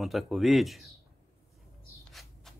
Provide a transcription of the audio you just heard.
Contra a Covid.